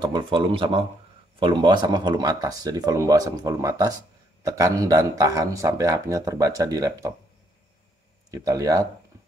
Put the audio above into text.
Tombol volume sama volume bawah sama volume atas. Jadi volume bawah sama volume atas, tekan dan tahan sampai HP-nya terbaca di laptop. Kita lihat.